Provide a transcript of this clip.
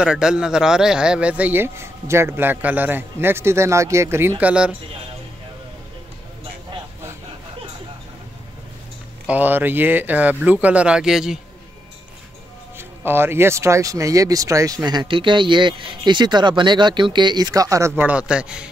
डल नज़र आ रहा है, वैसे ये jet black colour है। नेक्स्ट डिज़ाइन आ गया ग्रीन कलर और ये ब्लू कलर आ गया जी। और ये स्ट्राइप्स में, ये भी स्ट्राइप्स में है, ठीक है। ये इसी तरह बनेगा क्योंकि इसका अर्ज़ बड़ा होता है।